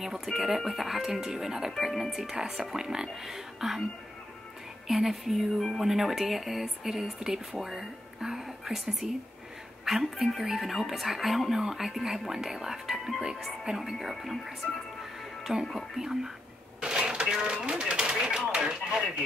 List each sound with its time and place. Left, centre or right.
0.0 s a woman's voice: centre
4.8 s a woman's voice: centre
14.4 s music: centre
15.7 s speech: centre
16.8 s speech: right